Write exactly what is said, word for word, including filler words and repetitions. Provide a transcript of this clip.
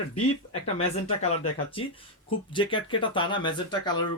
Deep একটা magenta colour দেখাচ্ছি, খুব যে ক্যাটকেটা তা না, ম্যাজেন্টা কালার।